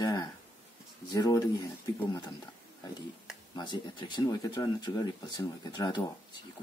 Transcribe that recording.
ꯖꯦꯔꯣꯗꯒꯤ ꯍꯦꯟꯅ ꯄꯤꯛꯄ ꯃꯇꯝꯗ, ꯍꯥꯏꯗꯤ ꯃꯥꯁꯦ ꯑꯦꯇ꯭ꯔꯦꯛꯁꯟ ꯑꯣꯏꯒꯗ꯭ꯔꯥ ꯅꯠꯇ꯭ꯔꯒ ꯔꯤꯄꯜꯁꯟ ꯑꯣꯏꯒꯗ꯭ꯔꯥꯗꯣ ꯁꯤꯒꯤ।